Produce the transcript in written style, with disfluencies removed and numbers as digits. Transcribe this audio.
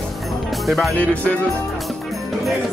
Anybody need a scissors?